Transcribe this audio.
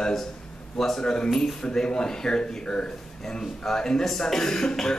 Blessed are the meek, for they will inherit the earth. And in this sense, there